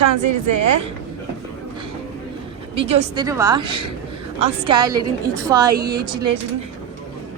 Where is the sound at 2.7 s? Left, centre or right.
Centre.